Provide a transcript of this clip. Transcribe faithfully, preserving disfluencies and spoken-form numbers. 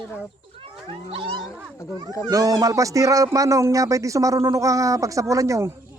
Agod kami. No malpas ti raep, Manong, nya pay ti sumaruno ka nga pagsapulan nyo.